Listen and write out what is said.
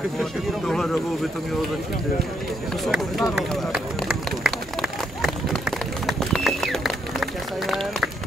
Touhle dobou by to mělo začít.